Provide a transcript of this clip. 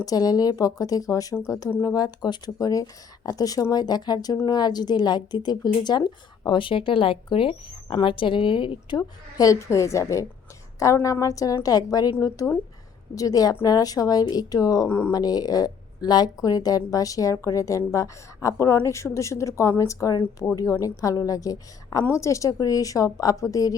চ্যানেলের পক্ষ থেকে অসংখ্য ধন্যবাদ কষ্ট করে এত সময় দেখার জন্য। আর যদি লাইক দিতে ভুলে যান, অবশ্যই একটা লাইক করে আমার চ্যানেলের একটু হেল্প হয়ে যাবে, কারণ আমার চ্যানেলটা একবারই নতুন। যদি আপনারা সবাই একটু মানে লাইক করে দেন বা শেয়ার করে দেন, বা আপুরা অনেক সুন্দর সুন্দর কমেন্টস করেন, পড়ি, অনেক ভালো লাগে। আমিও চেষ্টা করি সব আপুদের।